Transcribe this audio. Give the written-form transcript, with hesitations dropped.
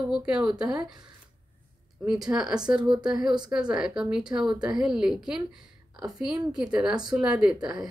वो क्या होता है, मीठा असर होता है, उसका जायका मीठा होता है, लेकिन अफीम की तरह सुला देता है।